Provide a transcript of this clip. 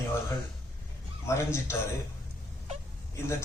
அவர்கள் மறைஞ்சிட்டாரு. இந்த.